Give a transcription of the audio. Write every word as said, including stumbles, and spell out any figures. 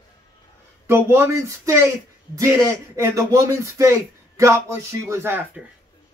The woman's faith did it, and the woman's faith got what she was after.